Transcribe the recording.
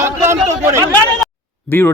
চক্রান্ত করে। ব্যুরো।